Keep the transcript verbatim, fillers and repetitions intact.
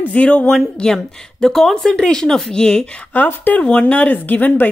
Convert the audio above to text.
zero one M. The concentration of A after one hour is given by.